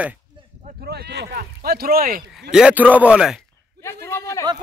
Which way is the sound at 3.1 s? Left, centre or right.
Centre.